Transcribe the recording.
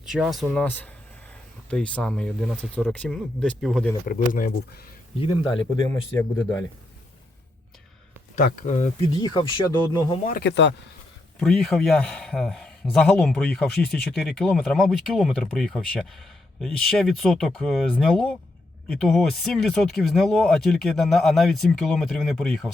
Час у нас той самий 11:47, ну, десь півгодини приблизно я був. Їдемо далі, подивимося, як буде далі. Так, під'їхав ще до одного маркета. Проїхав я, загалом проїхав 6,4 кілометра, мабуть, кілометр проїхав ще. І ще відсоток зняло, і того 7% зняло, а навіть 7 кілометрів не проїхав.